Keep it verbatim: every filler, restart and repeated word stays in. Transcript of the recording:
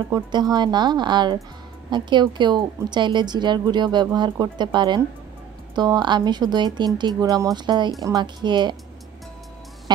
করতে হয় না, আর কেউ কেউ চাইলে জিরার গুঁড়িও ব্যবহার করতে পারেন। তো আমি শুধু এই তিনটি গুঁড়া মশলা মাখিয়ে।